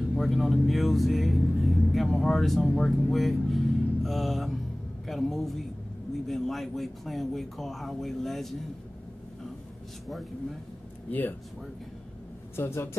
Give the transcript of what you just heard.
Working on the music. Got my artists I'm working with. Got a movie we've been lightweight playing with called Highway Legend. It's working, man. Yeah. It's working. So.